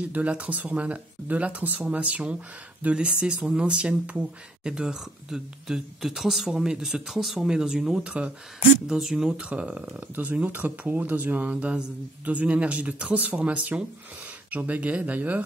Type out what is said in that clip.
De la transformation, de laisser son ancienne peau et de se transformer dans une autre peau, dans une énergie de transformation. J'en bégaye d'ailleurs.